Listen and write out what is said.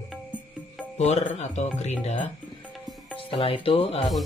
bor atau gerinda. Setelah itu.